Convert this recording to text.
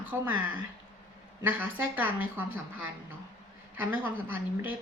เข้ามานะคะ แทรกกลางในความสัมพันธ์เนาะทำให้ความสัมพันธ์นี้ไม่ได้